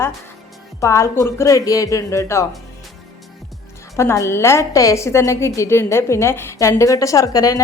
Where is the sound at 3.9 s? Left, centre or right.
Left.